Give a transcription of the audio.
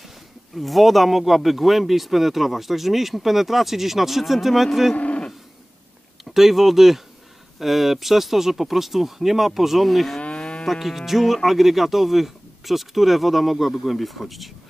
Woda mogłaby głębiej spenetrować. Także mieliśmy penetrację gdzieś na 3 cm tej wody, przez to, że po prostu nie ma porządnych takich dziur agregatowych, przez które woda mogłaby głębiej wchodzić.